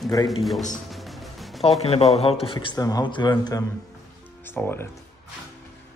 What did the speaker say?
Great deals. Talking about how to fix them, how to rent them, stuff like that.